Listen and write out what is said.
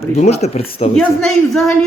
Ви можете представитися? Я з нею взагалі.